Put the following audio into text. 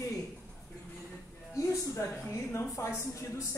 Isso daqui não faz sentido.